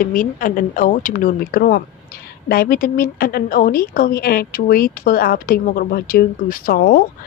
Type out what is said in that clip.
តាមីន NNO ចំនួន1គ្រាប់ ដែលវីតាមីន NNO នេះក៏វាអាចជួយធ្វើឲ្យផ្ទៃមុខរបស់យើងគឺស។